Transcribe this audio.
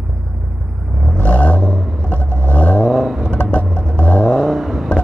(no speech)